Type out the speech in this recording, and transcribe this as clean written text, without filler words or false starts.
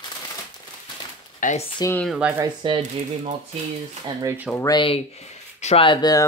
I seen, like I said, JB Maltese and Rachael Ray try them.